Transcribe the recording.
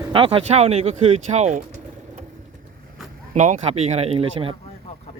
เอาเขาเช่านี่ก็คือเช่า น้องขับเองอะไรเองเลยใช่ไหมครับ ให้เขาขับ